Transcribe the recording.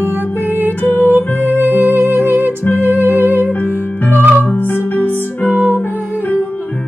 Happy to meet me. Blossom of snow, may you bloom.